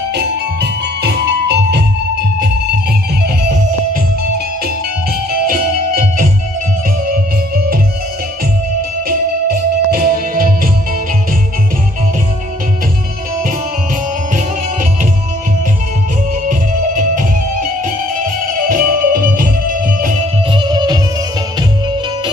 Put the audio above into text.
(no speech)